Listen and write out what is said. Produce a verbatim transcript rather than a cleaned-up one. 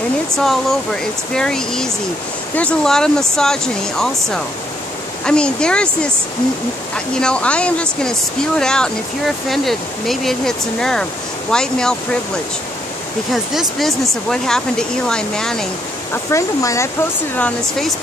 And it's all over. It's very easy. There's a lot of misogyny also. I mean, there is this, you know, I am just gonna spew it out, and if you're offended, maybe it hits a nerve. White male privilege. Because this business of what happened to Eli Manning, a friend of mine, I posted it on his Facebook.